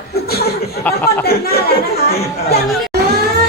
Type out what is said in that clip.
น้ำมนต์เต็มหน้าแล้วนะคะ อย่างนี้